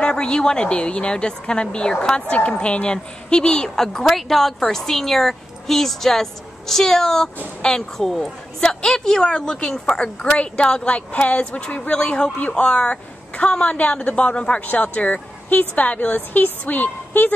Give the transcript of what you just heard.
Whatever you want to do, you know, just kind of be your constant companion. He'd be a great dog for a senior. He's just chill and cool. So if you are looking for a great dog like Pez, which we really hope you are, come on down to the Baldwin Park Shelter. He's fabulous. He's sweet. He's